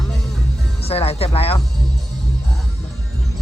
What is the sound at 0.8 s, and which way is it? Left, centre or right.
Speech, centre.